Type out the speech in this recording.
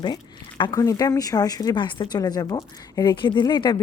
এখন এটা আমি সরাসরি ভাজতে চলে যাব। রেখে দিলে এটা।